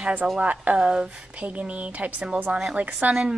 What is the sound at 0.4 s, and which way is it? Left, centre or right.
Speech, right.